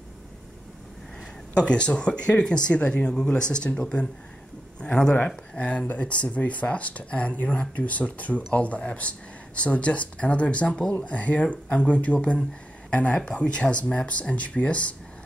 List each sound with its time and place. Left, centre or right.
1.5 s a man's voice: left